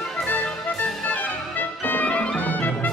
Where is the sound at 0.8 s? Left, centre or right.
Left.